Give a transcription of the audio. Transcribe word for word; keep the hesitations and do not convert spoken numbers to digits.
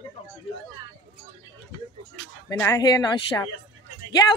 When I hear no shop. Yeah.